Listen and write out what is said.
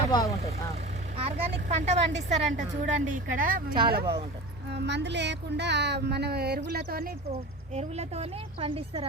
బాగుంటుంది. ఆర్గానిక్ పంట పండిస్తారంట చూడండి ఇక్కడ. చాలా బాగుంటుంది. మందులు వేయకుండా మన ఎరువులతోని పండిస్తారు.